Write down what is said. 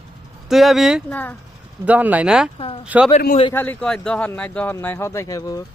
তুই আবি? না। দহন নাই না? হ্যাঁ। সবের মুহে খালি কয় দহন নাই দহন নাই, সদাই খাইবো।